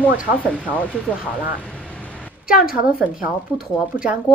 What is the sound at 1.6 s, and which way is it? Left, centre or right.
Vehicle, left.